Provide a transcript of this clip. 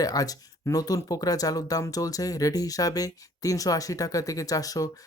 আজ নতুন পোখরাজ আলুর দাম চলছে রেডি হিসাবে 380 টাকা থেকে 400।